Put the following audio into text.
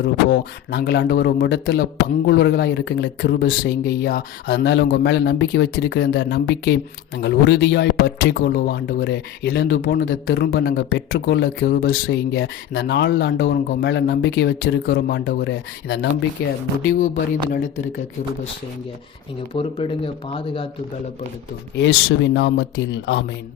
இருப்போம். நாங்கள் ஆண்டவர் உம்மிடத்தில் பங்குள்ளவர்களாக இருக்குங்களை கிருபை செய்யுங்க ஐயா. அதனால் உங்கள் மேலே நம்பிக்கை வச்சிருக்கிற இந்த நம்பிக்கை நாங்கள் உறுதியாய் பற்றி கொள்வோம் ஆண்டவரே. இழந்து போனதை திரும்ப நாங்கள் பெற்றுக்கொள்ள கிருபை செய்யுங்க. இந்த நாள் ஆண்டவர் உங்கள் மேலே நம்பிக்கை வச்சிருக்கிறோம் ஆண்டவரே. இந்த நம்பிக்கை முடிவு பரிந்து நிலைத்திருக்க கிருபை செய்யுங்க. நீங்கள் பொறுப்பெடுங்க, பாதுகாத்து பலப்படுத்தும். இயேசுவின் நாமத்தில் ஆமென்.